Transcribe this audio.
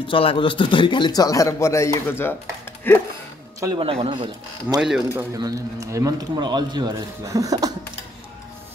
चलाएको जस्तो तरिकाले चलाएर बनाइएको छ। कसले बनाएको भन न पहिला? मैले हो नि त। हेमन्त कुमार अल्छी भएर जस्तो।